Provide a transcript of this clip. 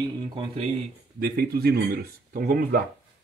Encontrei defeitos inúmeros. Então vamos lá.